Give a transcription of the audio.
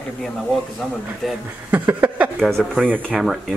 Gonna be on that wall because I'm gonna be dead. Guys, they're putting a camera in.